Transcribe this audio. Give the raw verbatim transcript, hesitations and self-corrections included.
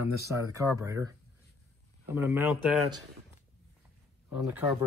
On this side of the carburetor. I'm gonna mount that on the carburetor.